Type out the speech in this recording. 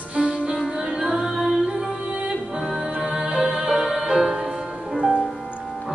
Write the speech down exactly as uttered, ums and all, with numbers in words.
In a lullaby.